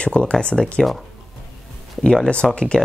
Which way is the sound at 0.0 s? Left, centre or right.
Left.